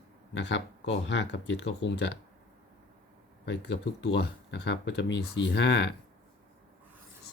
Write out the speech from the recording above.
นะครับ ก็ 5 กับ 7 ก็คงจะ ไปเกือบทุกตัวนะครับ ก็จะมี 4 5